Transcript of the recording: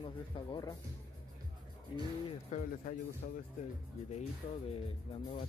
Esta gorra. Y espero les haya gustado este videito de la nueva.